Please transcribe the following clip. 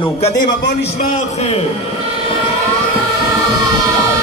קדימה, בואו נשמע אתכם!